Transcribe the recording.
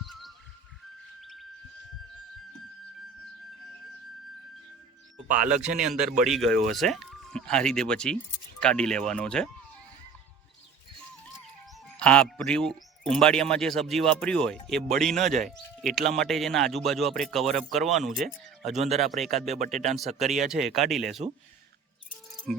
પાલક છે ને અંદર બળી ગયો હશે, આ રીતે પછી કાઢી લેવાનો છે. આ આપણી ઉંબાડિયામાં જે સબ્જી વાપરી હોય એ બળી ન જાય એટલા માટે જ એના આજુબાજુ આપણે કવરઅપ કરવાનું છે. હજુ અંદર આપણે એકાદ બે બટેટાના સક્કરિયા છે એ કાઢી લેશું.